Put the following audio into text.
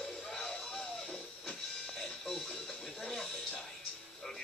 An ogre with an appetite.